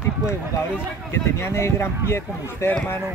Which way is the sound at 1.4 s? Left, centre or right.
Left.